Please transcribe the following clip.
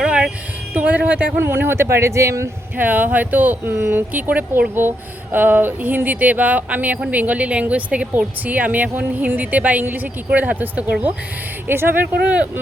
আর তোমাদের হয়তো এখন মনে হতে পারে যে হয়তো কী করে পড়বো হিন্দিতে, বা আমি এখন বেঙ্গলি ল্যাঙ্গুয়েজ থেকে পড়ছি, আমি এখন হিন্দিতে বা ইংলিশে কী করে ধাতস্থ করব। এসবের কোনো